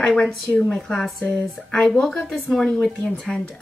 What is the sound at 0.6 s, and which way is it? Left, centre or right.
Speech, centre.